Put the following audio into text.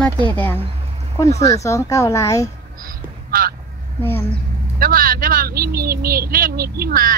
นาะเจ๊แดง คนซื้อ 29 หลาย แม่น แต่ว่ามีเลขมีที่มา